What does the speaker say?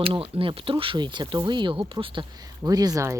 Воно не обтрушується, то ви його просто вирізаєте.